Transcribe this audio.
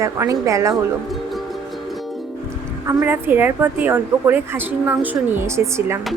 অনেক বেলা হলো। আমরা ফেরার পথে অল্প করে খাসির মাংস নিয়ে এসেছিলাম।